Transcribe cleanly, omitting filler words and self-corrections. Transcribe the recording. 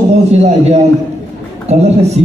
Dawn si lai hian ka la hre si.